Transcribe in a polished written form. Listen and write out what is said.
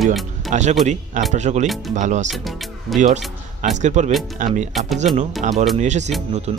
আশা করি আপনারা সকলেই ভালো আছেন। ভিউয়ার্স, আজকের পর্বে আমি আপনাদের জন্য আবারও নিয়ে এসেছি নতুন।